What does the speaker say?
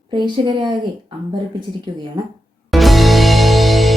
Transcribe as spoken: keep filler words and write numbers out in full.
പ്രേക്ഷകരെയാകെ അമ്പരപ്പിച്ചിരിക്കുകയാണ്.